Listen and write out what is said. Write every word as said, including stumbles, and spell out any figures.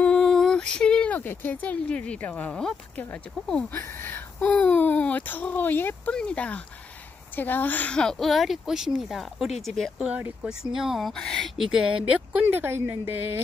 실록의 계절이라 바뀌어가지고 어, 더 예쁩니다. 제가 으아리꽃입니다. 우리 집의 으아리꽃은요, 이게 몇 군데가 있는데.